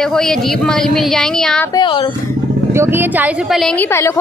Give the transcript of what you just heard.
देखो ये जीप मिल जाएंगी यहाँ पे, और जो कि ये 40 रुपये लेंगी। पहले।